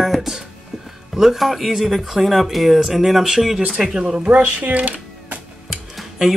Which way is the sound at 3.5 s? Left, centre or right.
Right.